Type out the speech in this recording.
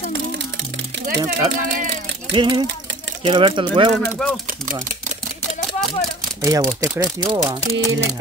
Miren, miren. Quiero verte el huevo. Ella, vos te creció, ¿ah? Sí, le